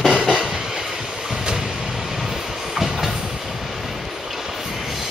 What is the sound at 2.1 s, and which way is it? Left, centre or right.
Train, centre.